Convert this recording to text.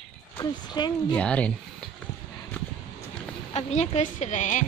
Kusren. Biarin. Apinya kusren.